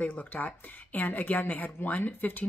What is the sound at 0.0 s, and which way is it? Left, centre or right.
Speech, left.